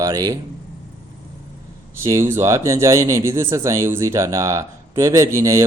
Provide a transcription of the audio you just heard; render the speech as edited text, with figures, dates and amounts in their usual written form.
ပါတယ်။ ရှေးဦးစွာ ပြန်ကြားရေးနှင့်ပြည်သူ့ဆက်ဆံရေးဦးစီးဌာန တွဲဘက်ပြည်နယ်ရေး